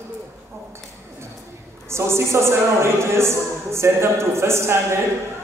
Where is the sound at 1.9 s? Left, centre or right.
Right.